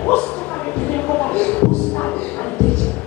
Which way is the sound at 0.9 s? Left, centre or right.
Left.